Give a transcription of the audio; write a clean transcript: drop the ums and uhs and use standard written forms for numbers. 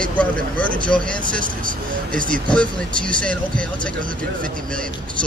Robbed and murdered your ancestors is the equivalent to you saying, okay, I'll take 150 million so